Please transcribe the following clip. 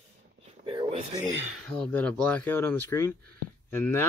Bear with me, a little bit of blackout on the screen. And